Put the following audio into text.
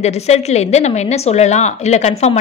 இந்த ரிசல்ட்லேருந்து நம்ம என்ன சொல்லலாம், இல்லை கன்ஃபார்ம்.